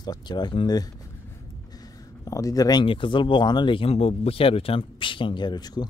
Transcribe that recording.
Kerak endi. Oddiy rangi qizil bo'lgani, lekin bu karuch ham pishgan karuch-ku.